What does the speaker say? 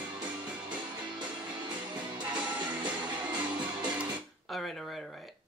Alright.